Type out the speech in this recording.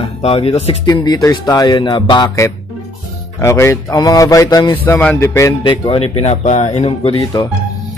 Tawag dito, 16 liters tayo na bucket. Okay, ang mga vitamins naman, depende kung ano yung pinapainom ko dito.